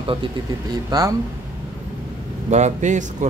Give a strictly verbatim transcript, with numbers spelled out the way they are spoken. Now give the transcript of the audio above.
Atau titik-titik hitam, berarti.